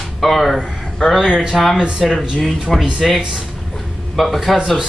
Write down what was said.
Or earlier time instead of June 26th, but because of